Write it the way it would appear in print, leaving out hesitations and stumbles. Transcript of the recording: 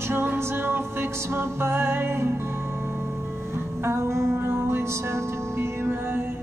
Drums and I'll fix my bike. I won't always have to be right.